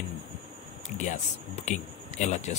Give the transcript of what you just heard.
Gas booking ఎలా.